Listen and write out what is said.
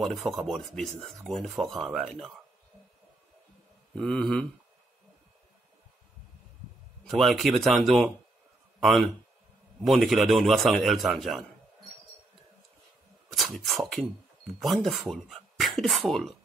What the fuck about this business going the fuck on right now? So why Capleton do and Bounty Killer don't do a song with Elton John? It's fucking wonderful, beautiful.